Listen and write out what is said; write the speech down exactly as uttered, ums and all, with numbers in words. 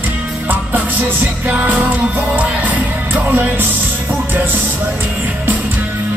A tak si říkám, vole, konec bude zlej.